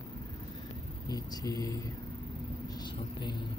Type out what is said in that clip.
ET something.